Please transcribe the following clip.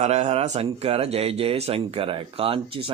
Harahara Sankara Jaya Jaya Sankara. Kanchi.